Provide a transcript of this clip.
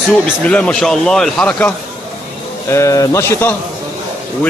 السوق بسم الله ما شاء الله، الحركة نشطة.